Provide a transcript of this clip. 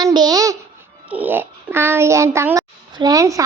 நான் என் தங்க ஃப்ரெண்ட்ஸ்.